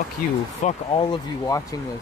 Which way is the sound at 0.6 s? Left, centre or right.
Left.